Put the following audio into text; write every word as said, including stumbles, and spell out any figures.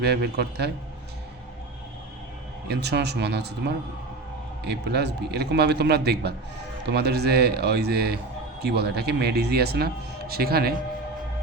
বের করতে হয়? এন সমান সমান হচ্ছে তোমার এ প্লাস বি। এরকমভাবে তোমরা দেখবা, তোমাদের যে ওই যে কি বলে এটাকে, মেড ইজি আছে না, সেখানে।